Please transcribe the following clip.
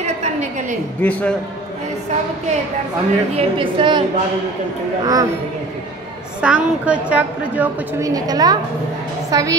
रतन निकले विष सबके दर्शन। ये विष, हाँ, शंख चक्र जो कुछ भी निकला सभी।